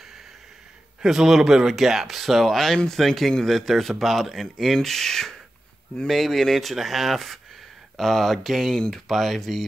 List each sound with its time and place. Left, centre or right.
1.0 s speech: centre